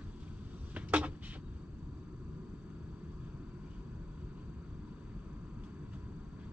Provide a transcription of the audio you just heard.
(no speech)